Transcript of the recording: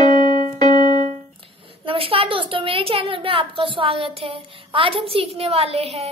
नमस्कार दोस्तों, मेरे चैनल में आपका स्वागत है। आज हम सीखने वाले हैं।